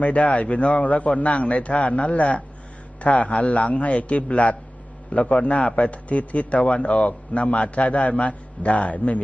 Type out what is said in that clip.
ไม่ได้พี่น้องแล้วก็นั่งในท่านั้นแหละ ถ้าหันหลังให้กิบลัด แล้วก็หน้าไปทิศตะวันออกนมาซใช้ได้ไหมได้ไม่มี